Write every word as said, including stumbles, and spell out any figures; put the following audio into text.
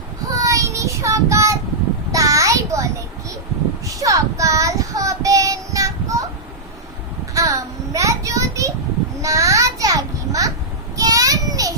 হয়নি সকাল, তাই বলে কি সকাল হবে না কো? আমরা যদি না জাগি মা, কেমনে?